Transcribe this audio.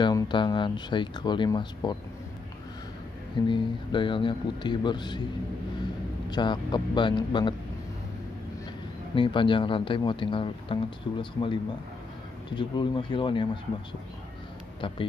Jam tangan Seiko 5 Sport. Ini dialnya putih bersih, cakep banget. Ini panjang rantai mau tinggal tangan 17,5, 75 kiloan ya masih masuk. Tapi